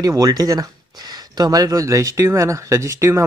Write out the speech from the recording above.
ये वोल्टेज है ना, तो हमारे रोज रजिस्टिव में है ना, रजिस्टिव में।